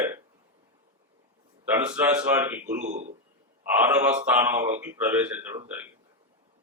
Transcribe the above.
ధనుసు రాశి వారికి గురువు 6వ స్థానంలోకి ప్రవేశించడం జరిగింది.